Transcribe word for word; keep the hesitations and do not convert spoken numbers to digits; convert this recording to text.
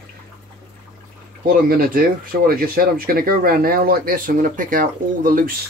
What I'm gonna do, so what I just said, I'm just gonna go around now like this. I'm gonna pick out all the loose